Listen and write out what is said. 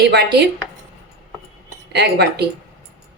এই বাটির এক বাটি।